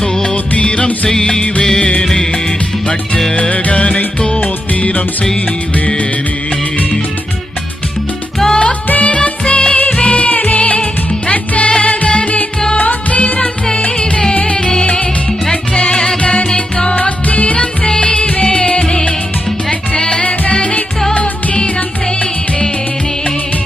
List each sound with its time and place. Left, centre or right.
0.0 s music of bollywood: centre
0.3 s music: left
1.1 s music: centre
1.4 s music of bollywood: left
2.0 s music: centre
3.3 s music: left
8.4 s music: centre
8.9 s music: left
10.2 s music: left
13.9 s music: left
16.6 s music: centre
16.9 s music: left